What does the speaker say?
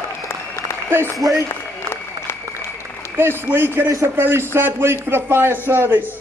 This week, and it's a very sad week for the fire service.